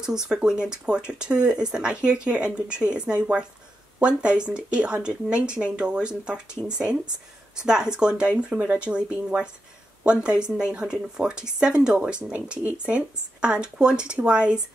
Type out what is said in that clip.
Totals for going into quarter two is that my haircare inventory is now worth $1,899.13, so that has gone down from originally being worth $1,947.98. And quantity wise,